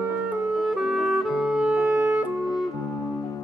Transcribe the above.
(no speech)